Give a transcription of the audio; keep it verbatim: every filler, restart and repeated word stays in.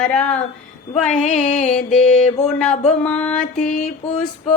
વહે દેવો નભમાંથી પુષ્પો.